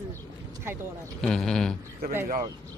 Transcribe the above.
太多了。这边比较。